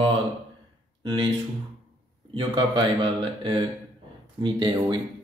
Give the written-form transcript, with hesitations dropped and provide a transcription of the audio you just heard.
Lisu joka päivälle videoi.